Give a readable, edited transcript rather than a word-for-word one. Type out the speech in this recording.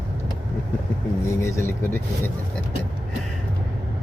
Ingay sa likod eh.